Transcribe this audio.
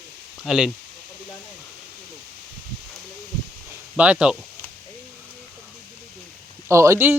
Alin? Bakit ho? Oh, ay di.